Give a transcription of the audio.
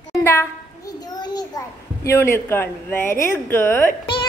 എന്താ? Unicorn. Very good.